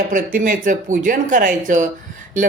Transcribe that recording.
प्रतिमेचं पूजन करायचं.